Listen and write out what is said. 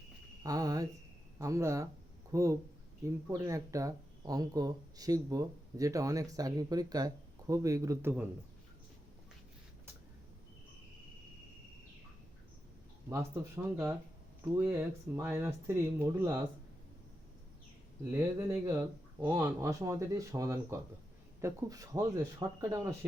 আজ আমরা খুব ইম্পর্টেন্ট একটা অঙ্ক শিখব, যেটা অনেক চাকরি পরীক্ষায় খুবই গুরুত্বপূর্ণ। বাস্তব সংখ্যা 2x minus 3 modulus less than equal 1 অসমতাটির সমাধান কত? এটা খুব সহজে শর্টকাটে আমরা।